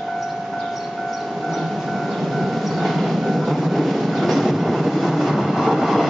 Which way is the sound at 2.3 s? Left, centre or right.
Centre.